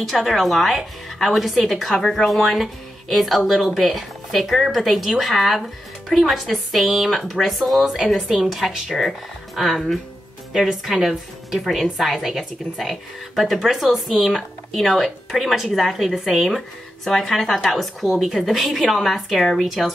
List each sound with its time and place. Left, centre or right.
0.1 s speech: centre